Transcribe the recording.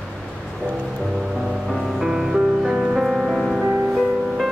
(no speech)